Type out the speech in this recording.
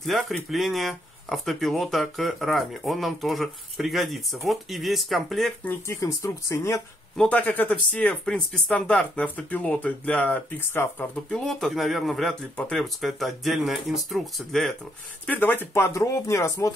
Для крепления автопилота к раме. Он нам тоже пригодится. Вот и весь комплект, никаких инструкций нет. Но так как это все, в принципе, стандартные автопилоты для Pixhawk Ardupilot, и, наверное, вряд ли потребуется какая-то отдельная инструкция для этого. Теперь давайте подробнее рассмотрим.